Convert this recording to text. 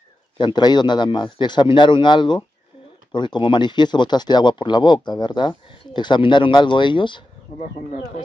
Te han traído nada más. ¿Te examinaron algo? Porque como manifiesto botaste agua por la boca, ¿verdad? Sí. ¿Te examinaron algo ellos? Abajo en la.